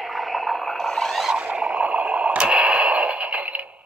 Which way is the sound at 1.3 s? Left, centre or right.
Centre.